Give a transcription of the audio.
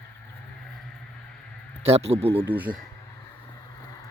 Тепло було дуже.